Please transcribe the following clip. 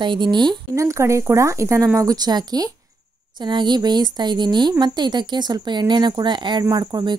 ಇದ್ದೀನಿ. ಇನ್ನೊಂದು ಕಡೆ ಕೂಡ ಇದನ್ನು ಮಗುಚಿ ಹಾಕಿ ಚೆನ್ನಾಗಿ ಬೇಯಿಸ್ತಾ ಇದ್ದೀನಿ. ಮತ್ತು ಇದಕ್ಕೆ ಸ್ವಲ್ಪ ಎಣ್ಣೆನ ಕೂಡ ಆ್ಯಡ್ ಮಾಡ್ಕೊಳ್ಬೇಕು.